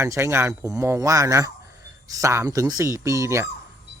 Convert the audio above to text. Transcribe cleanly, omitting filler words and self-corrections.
การใช้งานผมมองว่านะ 3-4 ปีเนี่ย